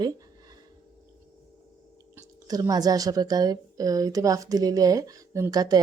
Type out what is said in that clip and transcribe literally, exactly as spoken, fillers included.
तर माझा अशा प्रकारे इथे वाफ दिलेली आहे, झुणका तयार.